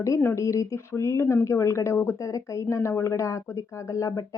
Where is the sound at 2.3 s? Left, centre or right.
Left.